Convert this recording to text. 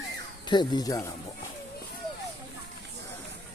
ထည့်ပေးကြတာပေါ့။